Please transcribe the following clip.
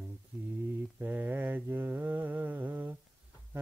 की पैज।